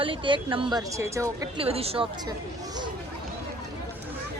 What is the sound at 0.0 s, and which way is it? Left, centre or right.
Speech, centre.